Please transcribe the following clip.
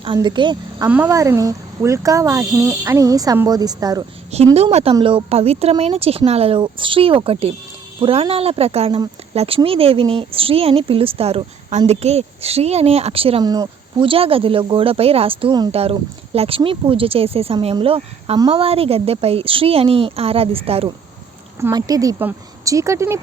అందుకే అమ్మవారిని ఉల్కావాహిని అని సంబోధిస్తారు. హిందూ మతంలో పవిత్రమైన చిహ్నాలలో శ్రీ ఒకటి. పురాణాల ప్రకారం లక్ష్మీదేవిని శ్రీ అని పిలుస్తారు. అందుకే శ్రీ అనే అక్షరంను పూజా గదిలో గోడపై రాస్తూ ఉంటారు. లక్ష్మీ పూజ చేసే సమయంలో అమ్మవారి గద్దెపై శ్రీ అని ఆరాధిస్తారు. మట్టి దీపం చీకటిని.